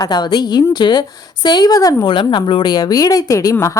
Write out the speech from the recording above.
அதாவது இன்று செய்வதன் மூலம் நம்மளுடைய வீடை தேடி மகா